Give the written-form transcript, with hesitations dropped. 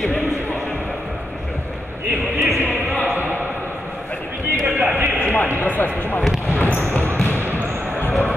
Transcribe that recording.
Пожимай, не бросай, пожимай.